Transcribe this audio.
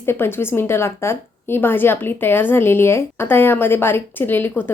ते 25 मिनिटं लागतात. ही भाजी आपली तयार झालेली आहे. आता यामध्ये बारीक चिरलेली कोथिंबीर.